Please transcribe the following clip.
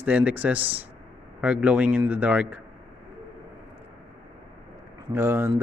The indexes are glowing in the dark. And